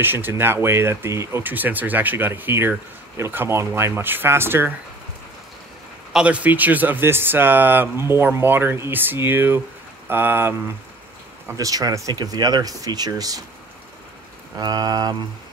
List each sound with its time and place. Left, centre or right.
0.0 s speech: right
1.4 s speech: right
6.1 s speech: centre
11.5 s speech: right
14.6 s speech: right